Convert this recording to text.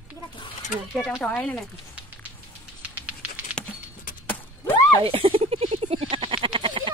Kia trong trò ấy này này. Đấy.